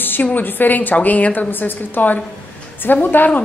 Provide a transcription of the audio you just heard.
Estímulo diferente, alguém entra no seu escritório. Você vai mudar o